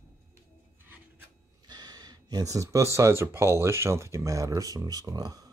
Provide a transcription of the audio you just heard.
And since both sides are polished, I don't think it matters. So I'm just going to